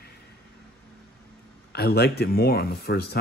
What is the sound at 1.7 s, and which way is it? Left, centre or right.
Speech, left.